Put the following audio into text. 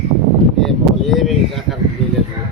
మమ్మల్ని ఏమీ సహకారం చేయలేదు.